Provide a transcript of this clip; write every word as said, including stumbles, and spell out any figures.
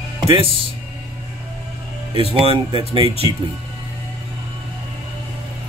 This is one that's made cheaply.